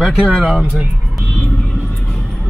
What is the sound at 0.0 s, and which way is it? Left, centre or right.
Speech, centre.